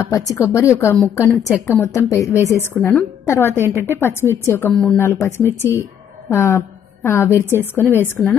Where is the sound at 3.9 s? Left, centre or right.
Left.